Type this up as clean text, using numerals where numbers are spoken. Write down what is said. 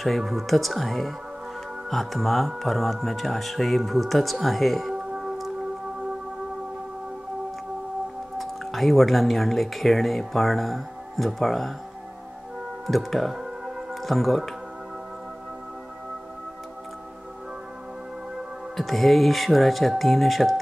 आश्रयभूतच आहे. आत्मा परमात्म्याच्या आश्रयभूतच आहे. आई वडिलांनी आणले खेळणे, पाळणा, झोपाळा, दुपटा, लंगोट. हे ईश्वराच्या तीन शक्ती.